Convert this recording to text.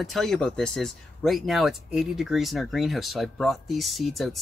To tell you about this is right now it's 80 degrees in our greenhouse, so I brought these seeds outside.